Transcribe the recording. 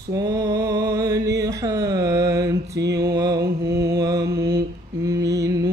الصالحات وهو مؤمن.